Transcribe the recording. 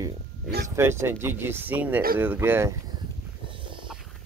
This is the first time Juju's seen that little guy.